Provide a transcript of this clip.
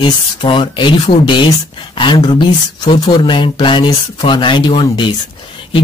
is for 84 days and rupees 449 plan is for 91 days. It